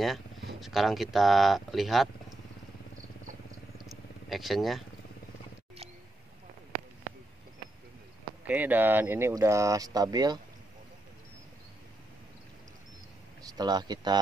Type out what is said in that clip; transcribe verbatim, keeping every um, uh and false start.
Ya, sekarang kita lihat actionnya. Oke, dan ini udah stabil setelah kita.